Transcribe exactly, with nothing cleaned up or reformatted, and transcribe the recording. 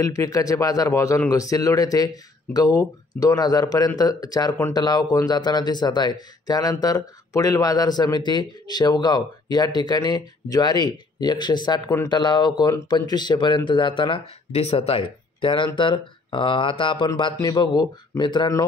पिकाचे बाजारभाव जाणून घेऊ. सिल्लोड येथे गहू दोन हजारपर्यंत चार क्विंटल आवक होऊन जाताना दिसत आहे. त्यानंतर पुढील बाजार समिती शेवगाव या ठिकाणी ज्वारी एकशे साठ क्विंटल आवक होऊन पंचवीसशेपर्यंत जाताना दिसत आहे. त्यानंतर आता आपण बातमी बघू मित्रांनो.